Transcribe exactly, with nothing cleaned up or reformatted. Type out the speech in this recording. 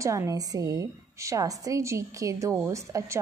जाने से शास्त्री जी के दोस्त।